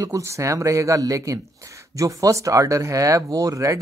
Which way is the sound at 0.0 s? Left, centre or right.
Right.